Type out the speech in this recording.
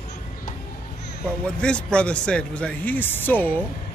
But what this brother said was that he saw